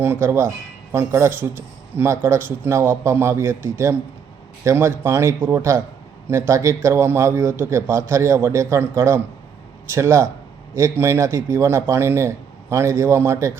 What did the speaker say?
પૂર્ણ કરવા પણ કડક સૂચનાઓ આપવામાં આવી હતી. તેમજ પાણી પુરવઠાને તાકીદ કરવામાં આવ્યું હતું કે ભાથરિયા, વડેખણ, કળમ છેલ્લા એક મહિનાથી પીવાના પાણી દેવા માટે.